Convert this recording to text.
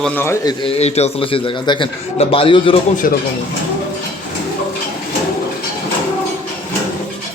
বান্না হয়। এইটা আসলে সেই জায়গা। দেখেন, এটা বাড়িও যেরকম সেরকমই।